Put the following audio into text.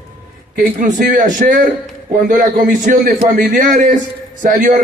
Que inclusive ayer, cuando la comisión de familiares salió a